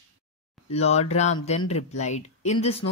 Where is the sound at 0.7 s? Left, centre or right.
Centre.